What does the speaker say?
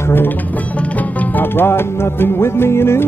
I brought nothing with me in.